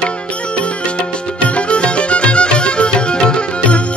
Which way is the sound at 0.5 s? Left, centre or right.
Left.